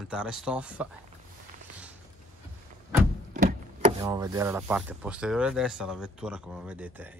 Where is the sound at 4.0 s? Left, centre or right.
Centre.